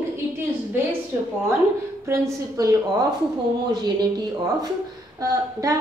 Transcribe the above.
It is based upon principle of homogeneity of